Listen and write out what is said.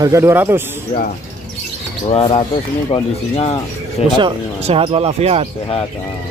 Harga 200. Ya. 200 ini kondisinya sehat, ini, Mas. Sehat walafiat. Sehat.